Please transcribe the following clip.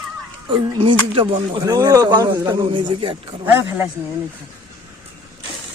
ওই মিউজিকটা বন্ধ করে মিউজিক অ্যাড করো। হ্যাঁ, ফেলাস নি।